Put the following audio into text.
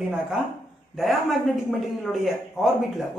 அப்படின்னாக்கா டயாமேக்னெட்டிக் மெட்டீரியலுடைய ஆர்பிட்ல